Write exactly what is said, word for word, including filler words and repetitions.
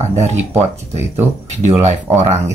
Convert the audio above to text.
Ada report gitu, itu video live orang.